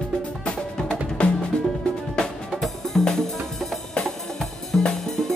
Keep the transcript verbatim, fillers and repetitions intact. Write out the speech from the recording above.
(no speech)